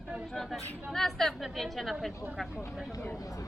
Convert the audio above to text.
Następne zdjęcie na Facebooka, kurde.